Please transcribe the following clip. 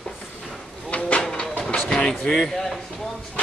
We're scanning through.